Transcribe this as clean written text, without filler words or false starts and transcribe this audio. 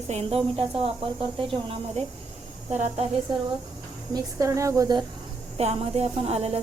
सेंधव मिठाचा वापर करते जेवणामध्ये. तर आता हे सर्व मिक्स करण्या अगोदर त्यामध्ये आपण आलं.